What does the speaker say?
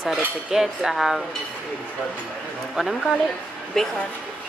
Decided to get, I have, what them call it? Bacon.